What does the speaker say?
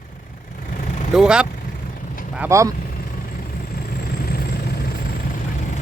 ดูครับ ป๋าบอม